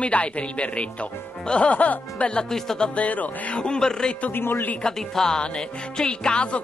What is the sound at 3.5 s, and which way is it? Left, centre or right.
Speech, left.